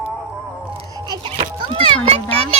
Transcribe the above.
Sanjoy da.